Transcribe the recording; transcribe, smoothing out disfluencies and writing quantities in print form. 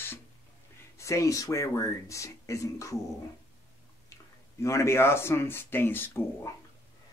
Saying swear words isn't cool. You want to be awesome? Stay in school.